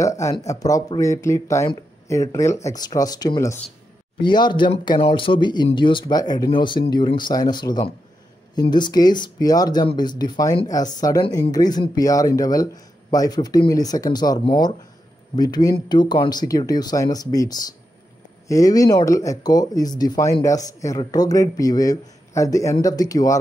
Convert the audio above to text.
An appropriately timed atrial extrastimulus. PR jump can also be induced by adenosine during sinus rhythm. In this case, PR jump is defined as sudden increase in PR interval by 50 milliseconds or more between two consecutive sinus beats. AV nodal echo is defined as a retrograde P wave at the end of the QRS.